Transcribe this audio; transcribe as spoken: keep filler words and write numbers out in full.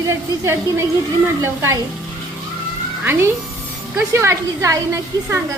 तिच्या तिने घेतली म्हटलं काय. आणि कशी वाटली जाळी नक्की सांगा.